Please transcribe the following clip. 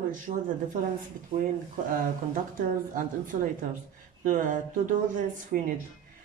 Will show the difference between conductors and insulators. To do this, we need